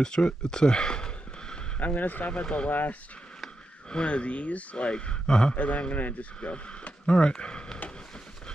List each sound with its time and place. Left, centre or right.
0.0 s speech: centre
1.8 s speech: left
3.9 s speech: left
5.6 s a man's voice: left
6.5 s speech: left